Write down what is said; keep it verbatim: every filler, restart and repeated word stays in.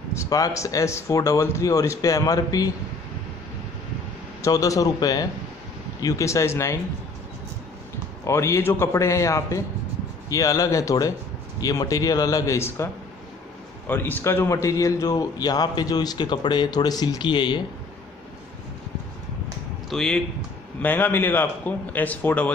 Sparx S four double three और इस पर M R P चौदह सौ रुपये है, यू के साइज़ नाइन। और ये जो कपड़े हैं यहाँ पे ये अलग है थोड़े, ये मटेरियल अलग है इसका। और इसका जो मटेरियल जो यहाँ पे जो इसके कपड़े हैं थोड़े सिल्की है ये, तो ये महंगा मिलेगा आपको S four double.